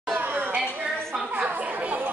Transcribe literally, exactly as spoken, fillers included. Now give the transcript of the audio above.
Edgar Funkhouser.